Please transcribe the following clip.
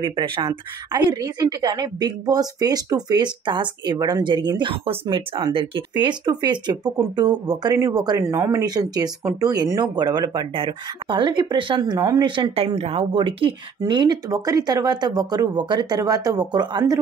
ప్రశాంత్. అయితే రీసెంట్ గానే Bigg Boss face to face task ఇవ్వడం జరిగింది హౌస్ మేట్స్ అందరికి. Face to face చెప్పుకుంటూ ఒకరిని ఒకరి నామినేషన్ చేసుకుంటూ ఎన్నో గొడవలు పడ్డారు. పల్లవి ప్రశాంత్ నామినేషన్ టైం రాబోడికి నేను ఒకరి తర్వాత ఒకరు, ఒకరి తర్వాత ఒకరు అందరూ.